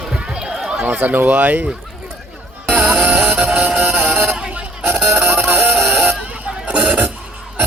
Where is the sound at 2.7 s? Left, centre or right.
Right.